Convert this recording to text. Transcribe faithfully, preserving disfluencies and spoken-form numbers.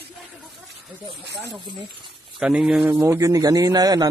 Kaning mo gyud ni ganina.